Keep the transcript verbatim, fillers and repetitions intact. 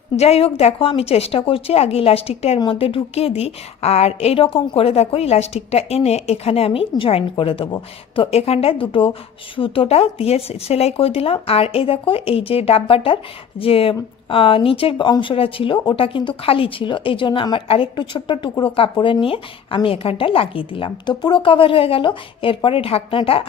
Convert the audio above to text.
যাই হোক, দেখো আমি চেষ্টা করছি আগে ইলাস্টিকটা এর মধ্যে ঢুকিয়ে দিই, আর এই রকম করে দেখো ইলাস্টিকটা এনে এখানে আমি জয়েন করে দেবো। তো এখানটায় দুটো সুতোটা দিয়ে সেলাই করে দিলাম। আর এই দেখো এই যে ডাব্বাটার যে নিচের অংশটা ছিল ওটা কিন্তু খালি ছিল, এই জন্য আমার আরেকটু ছোট্ট টুকরো কাপড়ে নিয়ে আমি এখানটা লাগিয়ে দিলাম। তো পুরো কভার হয়ে গেল। এরপরে ঢাকনাটা।